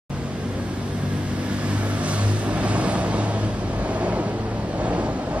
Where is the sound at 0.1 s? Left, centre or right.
Right.